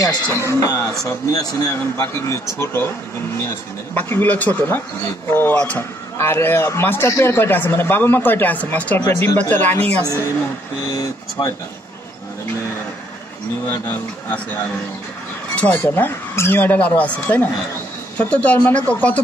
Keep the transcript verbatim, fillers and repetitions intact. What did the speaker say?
আসছেন? না, সব নিয়ে আসিনি, এখন বাকিগুলি ছোট, এগুলো নিয়ে আসিনি। বাকিগুলো ছোট না? জি। ও আচ্ছা। আর মাস্টার পেয়ার কয়টা আছে, মানে বাবা মা কয়টা আছে মাস্টার পেয়ার, ডিম বাচ্চা রানিং আছে? এই মুহূর্তে ছয়টা, আর এমনি নিউ অ্যাডাল্ট আছে আরো ছয়টা না? নিউ অ্যাডাল্ট আরো আছে, তাই না? হ্যাঁ। সত্য, তার মানে কত?